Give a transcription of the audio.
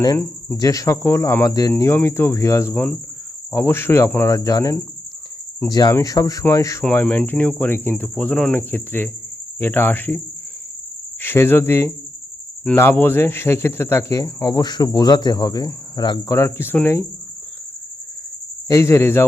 জানেন, যে সকল আমাদের নিয়মিত ভিউয়ার্সগণ অবশ্যই আপনারা জানেন যে আমি সব সময় সময় মেনটেনিউ করে কিন্তু প্রজননের ক্ষেত্রে এটা আসি। সে যদি না বোঝে সেই ক্ষেত্রে তাকে অবশ্যই বোঝাতে হবে, রাগ করার কিছু নেই। এই যে।